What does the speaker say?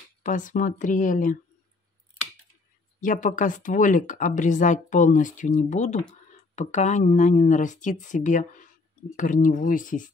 Посмотрели. Я пока стволик обрезать полностью не буду, пока она не нарастит себе корневую систему.